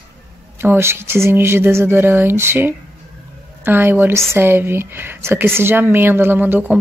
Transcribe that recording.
Ó, os kitzinhos de desodorante. Ai, o óleo Seve. Só que esse de amêndoa, ela mandou.